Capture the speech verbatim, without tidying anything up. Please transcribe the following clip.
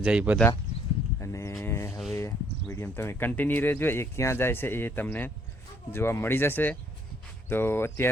જય બધા. અને હવે વિડીયો તમે કન્ટિન્યુ રહેજો, એ ક્યાં જાય છે એ તમને જોવા મળી જશે. તો અત્યારે.